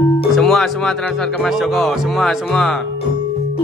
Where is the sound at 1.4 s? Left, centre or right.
Centre.